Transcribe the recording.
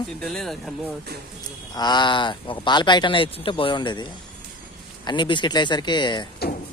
ఒక పాల ప్యాకెట్ అయినా ఇచ్చుంటే పోయి ఉండేది. అన్ని బిస్కెట్లు అయ్యేసరికి.